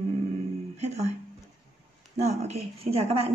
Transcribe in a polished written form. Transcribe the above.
Hết rồi. Rồi, ok, xin chào các bạn.